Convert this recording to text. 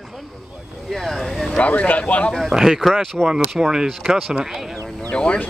Robert's got one. He crashed one this morning. He's cussing it. The orange.